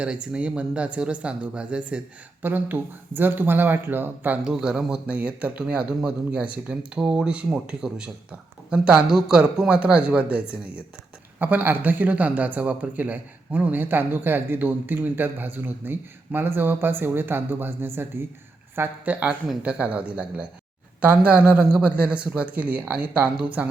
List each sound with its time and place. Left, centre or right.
0.0 s speech: centre
2.4 s a man's voice: right
4.4 s a man's voice: centre; by 18.3 s right
18.8 s a man's voice: right